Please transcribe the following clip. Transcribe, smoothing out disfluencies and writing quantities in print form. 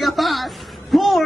5, 4.